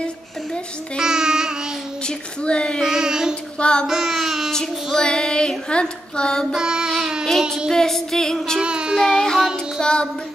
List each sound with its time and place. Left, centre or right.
1.0 s child singing: centre
2.0 s a sound: left
2.8 s child singing: centre
3.5 s child singing: left
3.8 s a sound: centre
4.9 s child singing: left
6.5 s child singing: centre
7.7 s music: centre
8.5 s child singing: right
8.9 s child singing: centre
9.8 s child singing: left